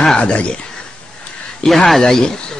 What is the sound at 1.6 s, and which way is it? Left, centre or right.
Speech, centre.